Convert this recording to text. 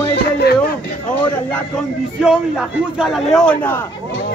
Es el león, ahora la condición la juzga la leona.